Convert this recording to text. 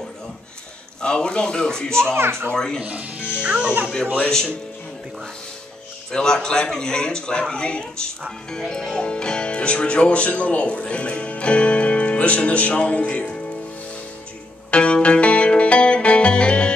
We're going to do a few songs for you, and I hope it'll be a blessing. Feel like clapping your hands, clap your hands. Just rejoice in the Lord. Amen. Listen to this song here.